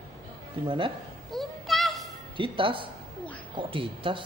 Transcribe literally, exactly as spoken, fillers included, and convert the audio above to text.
Di mana? Di tas. Di tas? Ya. Kok di tas?